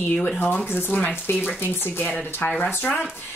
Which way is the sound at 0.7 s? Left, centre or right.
Left.